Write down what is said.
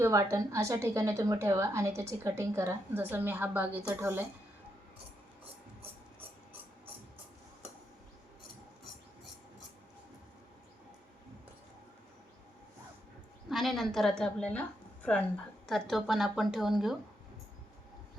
वाटण अशा ठिकाणी तुम्ही ठेवा आणि त्याची कटिंग करा. जसं मी हा भाग इथं ठेवला आहे. आणि नंतर आता आपल्याला फ्रंट भाग, तर तो पण आपण ठेवून घेऊ.